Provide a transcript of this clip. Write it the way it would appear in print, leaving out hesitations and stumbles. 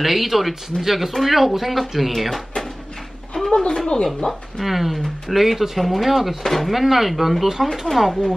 레이저를 진지하게 쏠려고 생각 중이에요. 한 번도 쏜 적이 없나? 레이저 제모 해야겠어. 맨날 면도 상처나고.